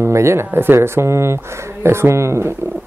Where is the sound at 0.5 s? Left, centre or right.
Right.